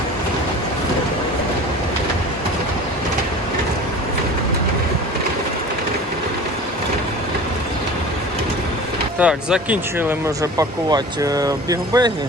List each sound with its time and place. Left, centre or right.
9.1 s speech: centre